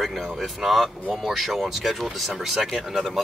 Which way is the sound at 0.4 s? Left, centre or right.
Centre.